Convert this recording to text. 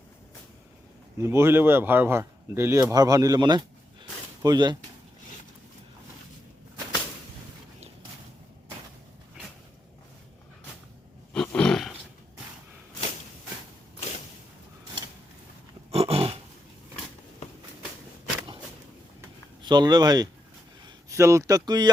নিবহি লাগিব ever ever, daily ever ever নিলে মানে হৈ যায়। চল ৰে ভাই, চল।